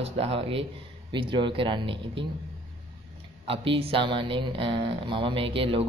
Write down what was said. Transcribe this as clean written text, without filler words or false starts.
15000 වගේ විත්ඩ්‍රෝල් කරන්නේ. ඉතින් අපි සාමාන්‍යයෙන් මම මේකේ ලොග්.